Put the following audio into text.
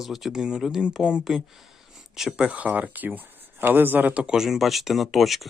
2101 помпи, ЧП Харків. Але зараз також він, бачите, на точках.